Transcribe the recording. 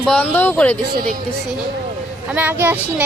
বন্ধও করে দিছে দেখতেছি, আমি আগে আসি নাই।